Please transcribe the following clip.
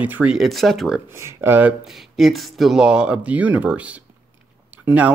3, etc. It's the law of the universe. Now,